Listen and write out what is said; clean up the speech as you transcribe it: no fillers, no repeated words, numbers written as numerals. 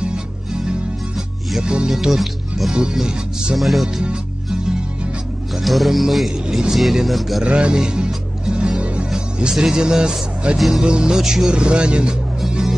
Я помню тот попутный самолет, которым мы летели над горами, и среди нас один был ночью ранен.